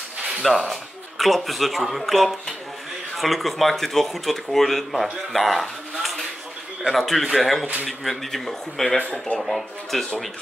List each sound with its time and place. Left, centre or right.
0.4 s speech: centre
5.3 s a sound: centre
6.9 s speech: centre